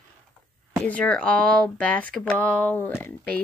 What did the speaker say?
These are all basketball and